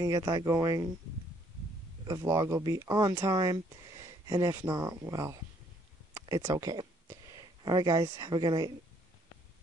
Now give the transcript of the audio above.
Get that going, the vlog will be on time, and if not, well, it's okay. Alright guys, have a good night.